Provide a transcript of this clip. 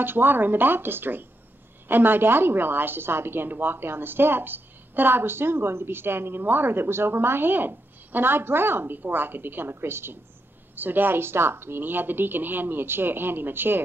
Much water in the baptistry. And my daddy realized as I began to walk down the steps that I was soon going to be standing in water that was over my head, and I'd drown before I could become a Christian. So Daddy stopped me, and he had the deacon hand him a chair.